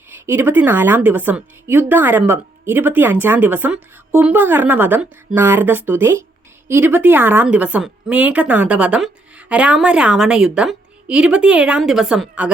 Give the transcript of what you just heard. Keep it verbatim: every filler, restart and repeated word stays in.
ഇരുപത്തിനാലാം ദിവസം യുദ്ധാരംഭം. ഇരുപത്തിയഞ്ചാം ദിവസം കുംഭകർണവധം, നാരദസ്തുതി. ഇരുപത്തിയാറാം ദിവസം മേഘനാഥവധം, രാമരാവണ യുദ്ധം. ഇരുപത്തിയേഴാം ദിവസം.